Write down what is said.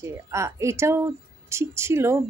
এটাও ঠিক ছিল।